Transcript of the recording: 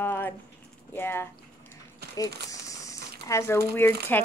Yeah. It has a weird texture.